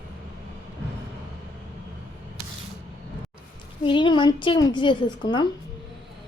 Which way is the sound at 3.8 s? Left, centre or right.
Left.